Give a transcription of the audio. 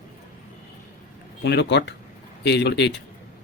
15 cot A is equal 8।